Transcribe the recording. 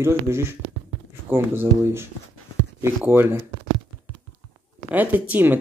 Берешь, бежишь и в комбо заводишь. Прикольно. А это Тим.